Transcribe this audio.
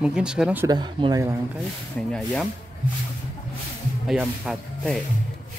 Mungkin sekarang sudah mulai langka ya. Nah, ini ayam, ayam KT.